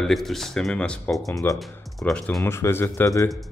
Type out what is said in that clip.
Elektrik sistemi məhz balkonda quraşdırılmış vəziyyətdədir.